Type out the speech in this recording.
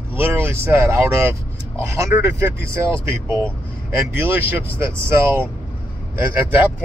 Literally said out of 150 salespeople and dealerships that sell at that point.